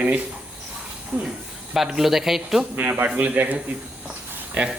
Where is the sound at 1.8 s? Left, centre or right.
Centre.